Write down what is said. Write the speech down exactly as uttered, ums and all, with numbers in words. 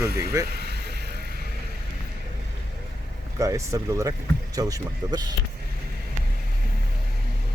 Görüldüğü gibi gayet stabil olarak çalışmaktadır.